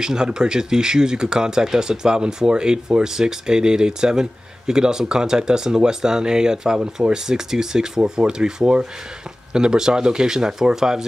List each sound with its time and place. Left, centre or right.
0.0 s speech: centre